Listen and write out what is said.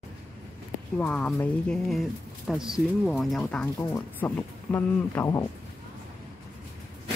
華美嘅特選黃油蛋糕，16蚊9毫。